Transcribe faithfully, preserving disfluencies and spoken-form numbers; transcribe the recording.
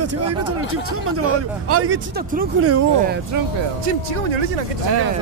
제가 이런 차를 지금 처음 만져봐가지고. 아, 이게 진짜 트렁크네요. 네, 트렁크예요. 지금, 지금은 열리진 않겠죠? 네.